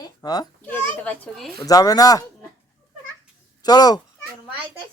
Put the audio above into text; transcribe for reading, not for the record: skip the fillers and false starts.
হ্যাঁ। দিয়ে যেতে পারছো কি? যাবে না, চলো। তোর মাই তাই।